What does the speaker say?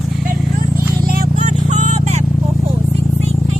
เป็นรุ่น E แล้วก็ท่อแบบโอ้โหซิ่งๆให้